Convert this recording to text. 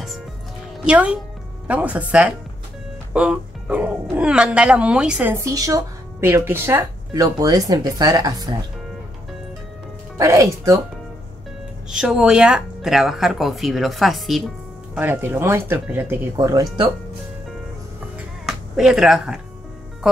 Y hoy vamos a hacer un mandala muy sencillo, pero que ya lo podés empezar a hacer. Para esto, yo voy a trabajar con Fibrofácil. Ahora te lo muestro, espérate que corro esto. Voy a trabajar.